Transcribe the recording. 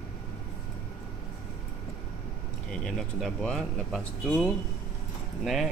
Okay, Unlock sudah buat. Lepas tu next.